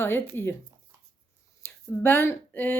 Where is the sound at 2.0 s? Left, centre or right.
Left.